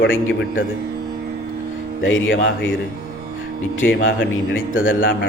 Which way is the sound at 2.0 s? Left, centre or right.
Left.